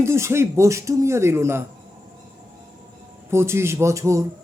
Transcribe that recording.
কিন্তু সেই বষ্টমী আর এলো না। 25 বছর।